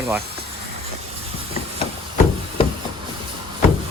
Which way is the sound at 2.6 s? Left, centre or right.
Centre.